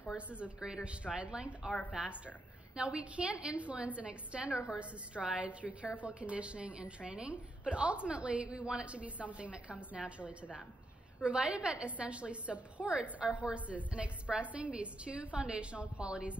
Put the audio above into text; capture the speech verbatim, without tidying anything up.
Horses with greater stride length are faster. Now, we can influence and extend our horse's stride through careful conditioning and training, but ultimately we want it to be something that comes naturally to them. RevitaVet essentially supports our horses in expressing these two foundational qualities.